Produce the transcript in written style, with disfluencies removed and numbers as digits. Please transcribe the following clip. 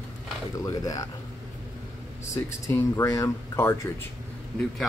Take a look at that. 16 gram cartridge. NuCal